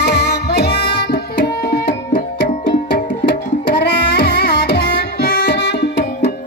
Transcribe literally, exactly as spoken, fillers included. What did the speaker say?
Goyang. Peradangan.